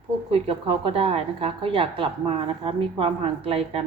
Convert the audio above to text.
พูดคุยกับเขาก็ได้นะคะเขาอยากกลับมานะคะ มีความห่างไกลกัน